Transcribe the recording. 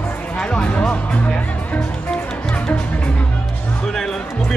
Hai loại nữa không? Đôi này là không có.